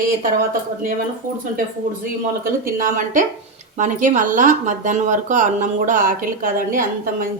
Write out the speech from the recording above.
తర్వాత కొన్ని ఏమైనా ఫుడ్స్ ఉంటే ఫుడ్స్, ఈ మొలకలు తిన్నామంటే మనకి మళ్ళీ మధ్యాహ్నం వరకు అన్నం కూడా ఆకలి కాదండి. అంత మంచి.